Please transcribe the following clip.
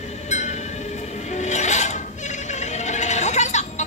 Don't try to stop.